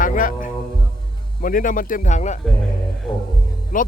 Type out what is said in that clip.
ถังแล้ว วันนี้น้ำมันเต็มถังแล้ว แด่องค์ รอบ